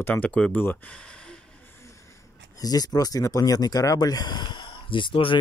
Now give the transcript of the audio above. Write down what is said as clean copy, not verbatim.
Там такое было. Здесь просто инопланетный корабль. Здесь тоже.